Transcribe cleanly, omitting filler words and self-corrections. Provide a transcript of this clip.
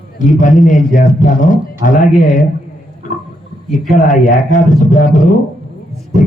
ఈ పని నేను చేస్తాను. అలాగే ఇక్కడ ఏకాదశి పేపరు.